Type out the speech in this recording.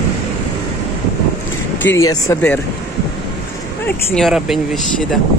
Queria saber. Ai, que senhora bem vestida.